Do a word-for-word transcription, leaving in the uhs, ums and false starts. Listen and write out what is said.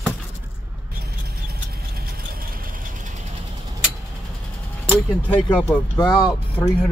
We can take up about three hundred.